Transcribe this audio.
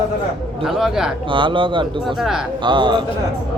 হালুয়াঘাট। হ্যাঁ, হালুয়াঘাট দুপুর। হ্যাঁ।